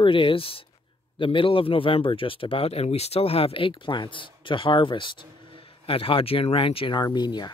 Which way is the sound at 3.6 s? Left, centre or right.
Left.